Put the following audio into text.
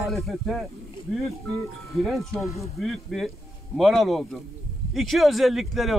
Muhalefete büyük bir direnç oldu, büyük bir moral oldu. İki özellikleri